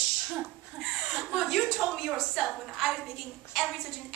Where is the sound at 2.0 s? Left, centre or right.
Centre.